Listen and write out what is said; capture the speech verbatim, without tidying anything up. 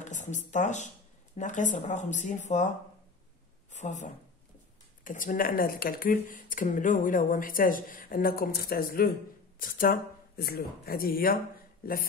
ناقص خمسطاش ناقص ربعة وخمسين fois fois عشرين. كنتمنى ان هذا ال calcul تكملوه، ولا هو محتاج انكم تختزلوه تختزلوه. هذه هي.